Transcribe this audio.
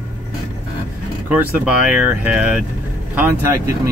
Of course, the buyer had contacted me.